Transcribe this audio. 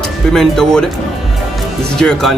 Pimento wood. This is jerk and